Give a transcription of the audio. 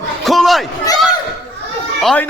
Kolay. Aynı.